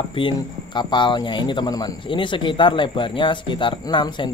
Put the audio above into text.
Kabin kapalnya ini teman-teman. Ini sekitar lebarnya sekitar 6 cm.